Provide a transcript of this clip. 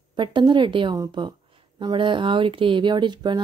പെട്ടെന്ന് റെഡിയാവും. ഇപ്പോൾ നമ്മുടെ ആ ഒരു ഗ്രേവി അവിടെ ഇരിപ്പാണ്.